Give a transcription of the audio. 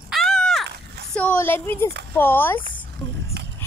So let me just pause.